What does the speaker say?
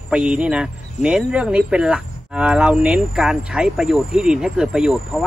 ปีนี่นะเน้นเรื่องนี้เป็นหลักเราเน้นการใช้ประโยชน์ที่ดินให้เกิดประโยชน์เพราะว่า